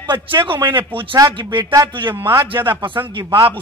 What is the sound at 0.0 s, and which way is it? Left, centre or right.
Speech, right.